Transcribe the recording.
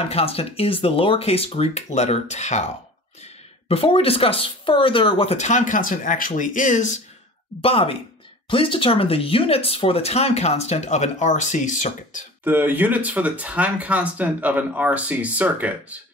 Constant is the lowercase Greek letter tau. Before we discuss further what the time constant actually is, Bobby, please determine the units for the time constant of an RC circuit. The units for the time constant of an RC circuit.